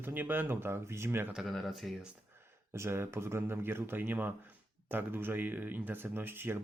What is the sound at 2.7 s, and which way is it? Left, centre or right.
Speech, right.